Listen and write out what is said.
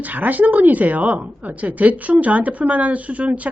잘하시는 분이세요. 대충 저한테 풀만한 수준 책.